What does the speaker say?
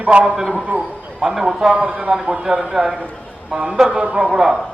భావం తెలుపుతూ మన్ని ఉత్సాహపరచడానికి వచ్చారంటే ఆయనకి మనందరి తరఫున కూడా.